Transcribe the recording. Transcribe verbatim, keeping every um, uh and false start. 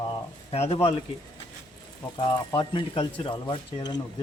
పేదవాళ్ళకి ఒక apartment culture అలవాటు చేయాలన్న ఉద్దేశం.